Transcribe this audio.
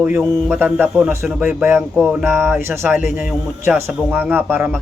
Yung matanda po na sinubaybayan ko na isasali niya yung mutya sa bunganga para.